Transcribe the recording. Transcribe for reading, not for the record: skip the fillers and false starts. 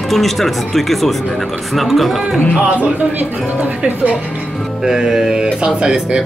当にしたらずっといけそうですね。なんかスナック感覚で。ああ、そうですね。本当にずっと食べれそう。山菜ですね。